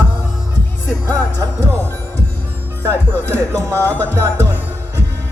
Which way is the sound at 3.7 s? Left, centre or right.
Left.